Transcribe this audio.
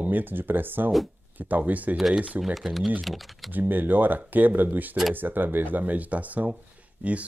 Aumento de pressão, que talvez seja esse o mecanismo de melhora, quebra do estresse através da meditação, isso.